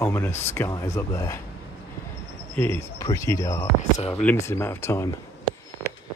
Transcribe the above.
Ominous skies up there. It is pretty dark, so I have a limited amount of time.